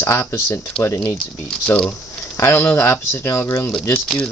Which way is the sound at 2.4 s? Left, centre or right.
Left.